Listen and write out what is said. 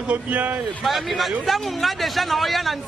Bien. Bayambi nga ntango nga déjà naoya na.